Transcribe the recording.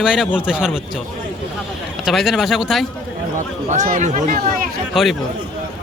ভাইরা বলছে সর্বোচ্চ। আচ্ছা ভাইজানের বাসা কোথায়? বাসা হলে হরিপুর। হরিপুর।